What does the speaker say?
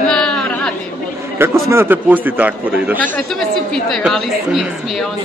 Ma, radim. Kako sme da te pusti takvu da ideš? Kako, to me svi pitaju, ali smije, on.